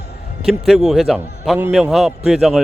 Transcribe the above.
김태구 회장, 박명하 부회장을.